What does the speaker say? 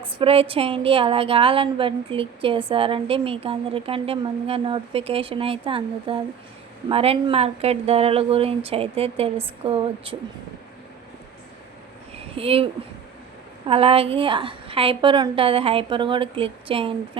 Subscribe చేయండి. అలాగే all అని బటన్ క్లిక్ చేశారంటే మీకు అందరికంటే ముందుగా నోటిఫికేషన్ అయితే అందుతుంది. మరిన్ని మార్కెట్ ధరల గురించి అయితే తెలుసుకోవచ్చు. అలాగే హైపర్ ఉంటుంది, హైపర్ కూడా క్లిక్ చేయండి.